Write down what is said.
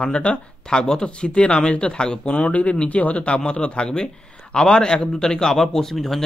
ঠান্ডাটা থাকবে, অর্থাৎ শীতের আমেজটা থাকবে। 15 ডিগ্রির নিচে হয়তো তাপমাত্রা থাকবে। আবার 1-2 তারিখে আবার পশ্চিমী ঝঞ্ঝা।